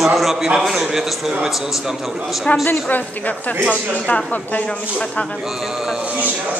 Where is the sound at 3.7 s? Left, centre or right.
Left.